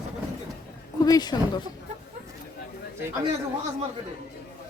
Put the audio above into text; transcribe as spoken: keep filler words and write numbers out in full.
খুবই সুন্দর। আমি আছি হকাস মার্কেটে।